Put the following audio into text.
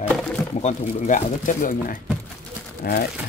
Đấy, một con thùng đựng gạo rất chất lượng như này. Đấy.